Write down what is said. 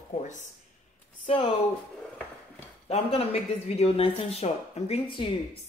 Course. So I'm gonna make this video nice and short. I'm going to